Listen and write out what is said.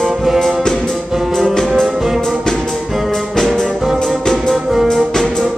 (no speech)